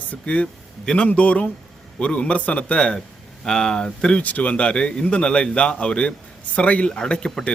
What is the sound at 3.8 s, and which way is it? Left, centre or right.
A man's voice, left.